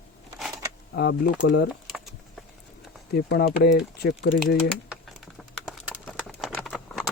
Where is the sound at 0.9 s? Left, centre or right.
Left.